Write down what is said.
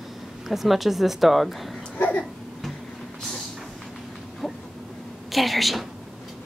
As much as this dog. Get it, Hershey.